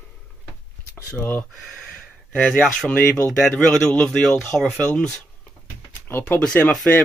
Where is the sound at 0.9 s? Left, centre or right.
Left.